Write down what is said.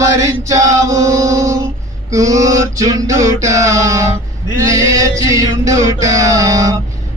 వరించావు. కూర్చుండుట, లేచియుండుట.